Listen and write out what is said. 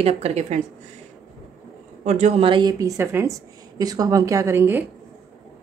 Up करके friends. और जो हमारा ये पीस है फ्रेंड्स, इसको अब हम क्या करेंगे,